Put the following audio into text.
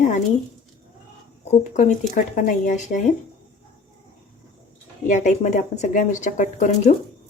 आणि खूप कमी तिखट पण नाही अशी आहे. या टाईपमध्ये आपण सगळ्या मिरच्या कट करून घेऊ.